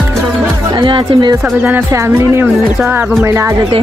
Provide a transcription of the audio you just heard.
अनि यहाँ चाहिँ मेरो सबैजना फ्यामिली नै हुनुहुन्छ। अब मैले आज।